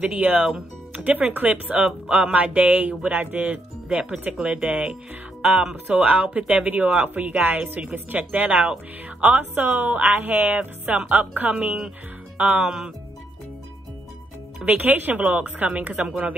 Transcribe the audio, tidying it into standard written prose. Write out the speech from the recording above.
Video, different clips of my day, what I did that particular day. So I'll put that video out for you guys so you can check that out. Also, I have some upcoming vacation vlogs coming because I'm going on